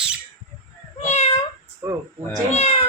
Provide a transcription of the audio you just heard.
ഓ, പൂച്ച.